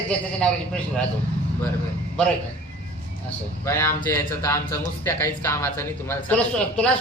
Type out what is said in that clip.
जे त्याच्या नवऱ्याचे प्रश्न राहतो. बरोबर. बरं आहे का असं? बाई, आमच्या याचं तर आमचा मुस्त्या काहीच कामाचा नाही तुम्हाला सांगते. तुला तुला.